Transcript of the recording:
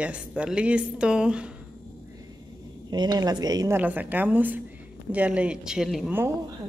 Ya está listo. Miren, las gallinas las sacamos. Ya le eché limón.